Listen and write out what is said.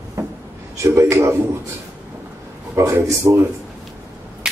שבהתלהבות, הוא בא לכם תספורת.